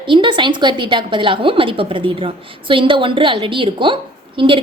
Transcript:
இந்த sine square தீட்டாக்கு பதிலாகவும் மதிப்பை பிரதிடுறோம். So இந்த 1 ஆல்ரெடி இருக்கும். இங்கே.